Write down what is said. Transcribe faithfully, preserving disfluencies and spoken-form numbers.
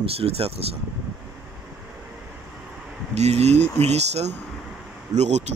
C'est le théâtre, ça. Lily, Ulysse, le retour.